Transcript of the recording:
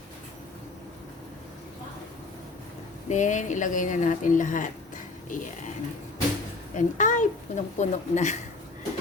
Then, ilagay na natin lahat. Ayan. Yan. Ay, punong-puno na.